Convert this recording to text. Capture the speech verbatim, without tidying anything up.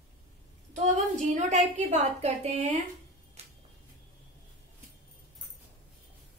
तो अब हम जीनोटाइप की बात करते हैं।